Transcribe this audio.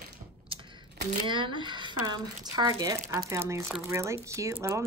And then from Target, I found these really cute little